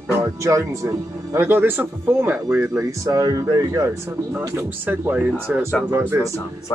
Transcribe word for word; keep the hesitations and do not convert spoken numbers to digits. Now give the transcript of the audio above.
By Jonesy. And I got this off the format, weirdly, so there you go. So a nice little segue into something like this.